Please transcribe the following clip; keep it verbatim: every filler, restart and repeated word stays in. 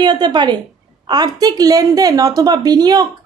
হতে পারে। আর্থিক লেনদেন অথবা বিনিয়োগ।